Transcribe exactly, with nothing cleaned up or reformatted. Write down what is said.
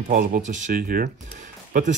Impossible to see here. But the